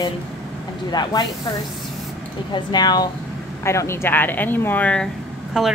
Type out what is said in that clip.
In and do that white first, because now I don't need to add any more color.